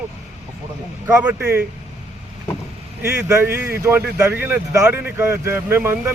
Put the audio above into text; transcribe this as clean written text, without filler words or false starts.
కాబట్టి ఇటువంటి జరిగిన దాడిని మేమందరం.